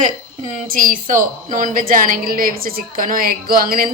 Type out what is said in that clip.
ചീസോ non veg ആണെങ്കിൽ വേവിച്ച ചിക്കനോ എഗ്ഗോ അങ്ങനെ.